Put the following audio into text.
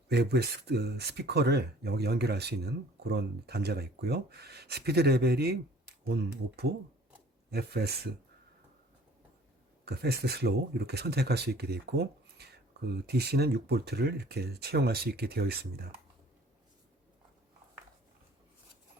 외부의 스피커를 여기 연결할 수 있는 그런 단자가 있고요. Speed level이 on, off, FS, fast, slow 이렇게 선택할 수 있게 되어 있고, DC는 6V를 이렇게 채용할 수 있게 되어 있습니다.